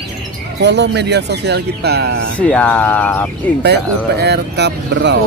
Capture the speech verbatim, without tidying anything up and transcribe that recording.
Follow media sosial kita. Siap. P U P R Cup Berau.